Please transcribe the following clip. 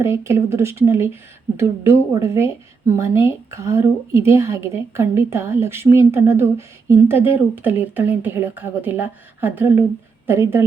ಕೆಲವು ದೃಷ್ಟಿನಲ್ಲಿ ದುಡ್ಡು, ಒಡವೆ, ಮನೆ, ಕಾರು ಇದೇ ಆಗಿದೆ. ಖಂಡಿತ ಲಕ್ಷ್ಮಿ ಅಂತನ್ನೋದು ಇಂಥದ್ದೇ ರೂಪದಲ್ಲಿ ಇರ್ತಾಳೆ ಅಂತ ಹೇಳೋಕ್ಕಾಗೋದಿಲ್ಲ. ಅದರಲ್ಲೂ ದರಿದ್ರ.